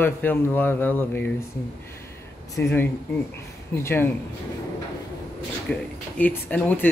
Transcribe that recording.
I filmed a lot of elevators since it's an Otis.